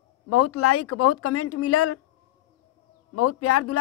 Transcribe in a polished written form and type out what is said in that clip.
बहुत लाइक, बहुत कमेंट मिलल, बहुत प्यार दुलार।